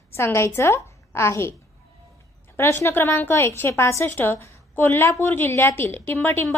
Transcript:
सांगायचं आहे. प्रश्न क्रमांक 165, कोल्हापूर जिल्ह्यातील टिंबटिंब.